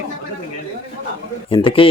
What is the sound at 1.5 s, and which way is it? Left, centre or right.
Speech, left.